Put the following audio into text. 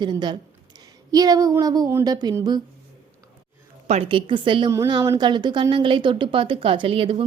இருந்தாள். இரவு உணவு உண்ட பின்பு படுக்கைக்கு செல்லும் முன் அவன் கழுத்து கன்னங்களை தொட்டு பார்த்து காய்ச்சல் எதுவும்